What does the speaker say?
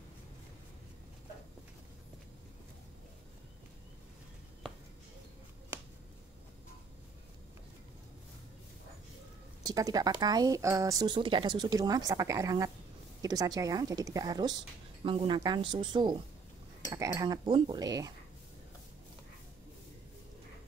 Jika tidak pakai susu, tidak ada susu di rumah, bisa pakai air hangat gitu saja ya. Jadi tidak harus menggunakan susu, pakai air hangat pun boleh.